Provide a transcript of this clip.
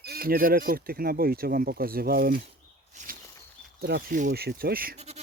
Niedaleko tych naboi, co Wam pokazywałem, trafiło się coś.